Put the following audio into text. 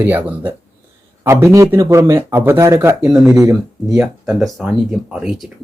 യാകുന്നത്. അഭിനയത്തിന് പുറമെ അവതാരക എന്ന നിലയിലും നിയ തന്റെ സാന്നിധ്യം അറിയിച്ചിട്ടുണ്ട്.